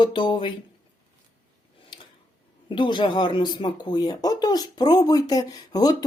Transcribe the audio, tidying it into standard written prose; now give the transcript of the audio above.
Готовий. Дуже гарно смакує. Отож, пробуйте, готуйте.